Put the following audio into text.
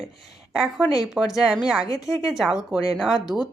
এখন এই পর্যায়ে আমি আগে থেকে জাল করে নেওয়া দুধ।